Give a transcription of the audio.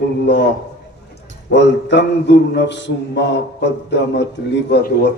আল্লাহ ওয়াল তানজুর নাফসুম মা কদ্দামাত লিগাদ।